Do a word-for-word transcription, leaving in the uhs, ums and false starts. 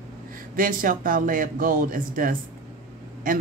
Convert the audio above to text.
Then shalt thou lay up gold as dust, and